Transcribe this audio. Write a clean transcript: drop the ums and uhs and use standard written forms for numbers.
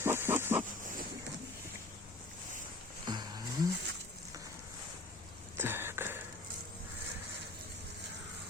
Так.